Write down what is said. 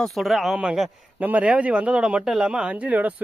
சொல்கிறேன்? ஆமாங்க, நம்ம ரேவதி வந்ததோட மட்டும் இல்லாமல் அஞ்சலியோட.